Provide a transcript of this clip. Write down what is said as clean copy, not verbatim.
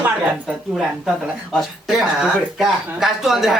ಅಂತ ಇವಳೆ ಅಂತ ಅಂತಲ್ಲ ಅಷ್ಟೇ ಕಷ್ಟ ಬಿಡು. ಕಷ್ಟ ಅಂದ್ರೆ.